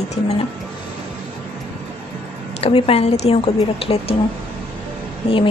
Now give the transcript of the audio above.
थी मैंने, कभी पहन लेती हूँ कभी रख लेती हूँ। ये।